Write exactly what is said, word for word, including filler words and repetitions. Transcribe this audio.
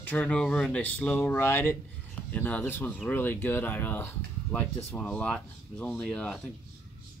Turn over and they slow ride it. And uh, this one's really good. I uh, like this one a lot. There's only, uh, I think,